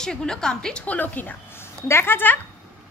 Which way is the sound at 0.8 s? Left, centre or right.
Left.